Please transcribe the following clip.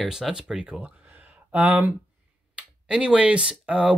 So that's pretty cool. Anyways,